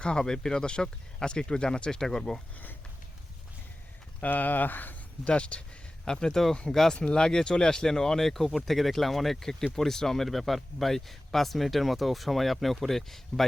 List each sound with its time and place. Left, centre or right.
0.0 s speech: centre
4.2 s speech: left
5.2 s speech: left
6.1 s speech: centre
6.9 s speech: centre